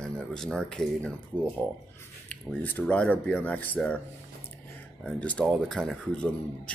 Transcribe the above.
And it was an arcade and a pool hall. We used to ride our BMX there, and just all the kind of hoodlum.